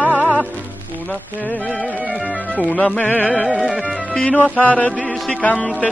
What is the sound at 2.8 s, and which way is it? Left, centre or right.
Music, left.